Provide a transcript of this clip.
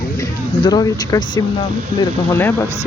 Здоров'ячка всім нам, мирного неба всім.